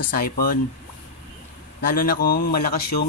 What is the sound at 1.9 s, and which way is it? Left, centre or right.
Speech, left.